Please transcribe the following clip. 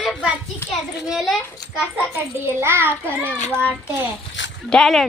ಬಚ್ಚಿಕ್ಕೆ ಅದ್ರ ಮೇಲೆ ಕಸ ಕಡ್ಡಿ ಎಲ್ಲ ಹಾಕೋರೆ ವಾಟೆ. ಟ್ಯಾಲೆಂಟ್.